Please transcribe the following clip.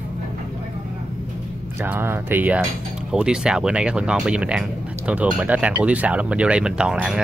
Đó thì hủ tiếu xào bữa nay rất là ngon, bởi vì mình ăn thường thường mình ít ăn hủ tiếu xào lắm, mình vô đây mình toàn là ăn.